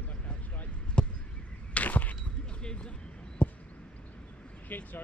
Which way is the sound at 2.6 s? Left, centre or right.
Left.